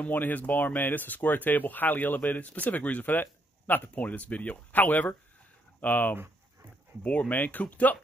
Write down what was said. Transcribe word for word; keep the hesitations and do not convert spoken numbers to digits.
One in his barn, man. It's a square table, highly elevated. Specific reason for that. Not the point of this video. However, um, boar man cooped up.